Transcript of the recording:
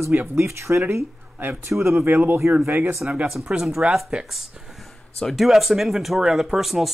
We have Leaf Trinity. I have two of them available here in Vegas, and I've got some Prizm Draft Picks. So I do have some inventory on the personal